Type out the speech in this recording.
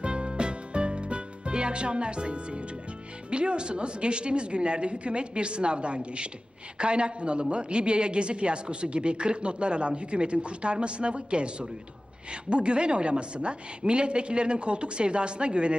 İyi akşamlar sayın seyirciler. Biliyorsunuz geçtiğimiz günlerde hükümet bir sınavdan geçti. Kaynak bunalımı, Libya'ya gezi fiyaskosu gibi kırık notlar alan hükümetin kurtarma sınavı gen soruydu. Bu güven oylamasına milletvekillerinin koltuk sevdasına güvenerek